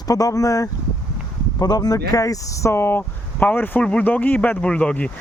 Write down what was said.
Podobny case co Powerful Bulldogi i Bad Bulldogi.